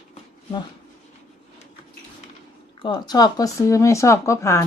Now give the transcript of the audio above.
เนาะ ก็ชอบก็ซื้อไม่ชอบก็ผ่าน